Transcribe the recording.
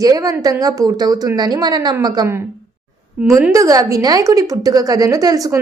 విజయవంతంగా పూర్తవుతుందని మన నమ్మకం. ముందుగా వినాయకుడి పుట్టుక కథను తెలుసుకుందాం.